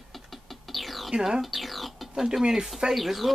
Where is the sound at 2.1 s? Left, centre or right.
Centre.